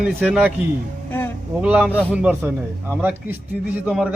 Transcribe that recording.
নিছে নাকি? হ্যাঁ। ওগুলা আমরা শুনবার চাই নাই, আমরা কিস্তি দিছি তোমার।